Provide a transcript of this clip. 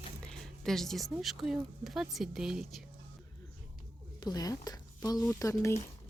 Теж зі знижкою 29. Плед полуторний.